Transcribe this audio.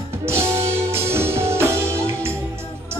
(no speech)